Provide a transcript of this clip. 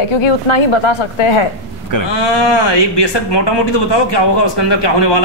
क्योंकि उतना ही बता सकते हैं। हाँ, एक बेशक मोटा मोटी तो बताओ क्या होगा उसके अंदर, क्या होने वाला।